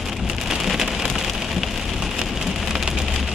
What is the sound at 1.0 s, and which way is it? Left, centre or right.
Rain on surface, centre.